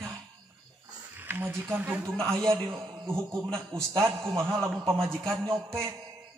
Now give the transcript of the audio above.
Pamajikan tungtungna aya di hukumna. Ustad, kumaha lamun pamajikan nyopet?